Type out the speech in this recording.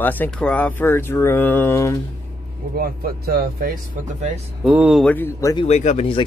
Us in Crawford's room. We're going foot to face, foot to face. Ooh, what if you wake up and he's like